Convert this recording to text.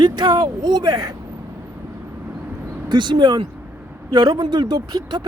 비타 500 드시면 여러분들도 피터팬.